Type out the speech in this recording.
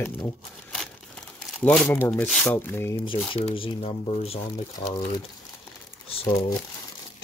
No. A lot of them were misspelled names or jersey numbers on the card. So.